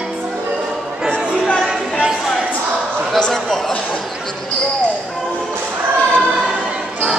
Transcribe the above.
That's her fault.